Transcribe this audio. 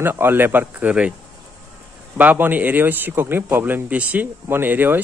O labour kwrwi. Ba boni area o sikokni problem besi, boni area o.